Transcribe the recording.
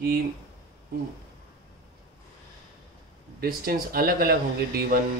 कि डिस्टेंस अलग अलग होंगे, D1,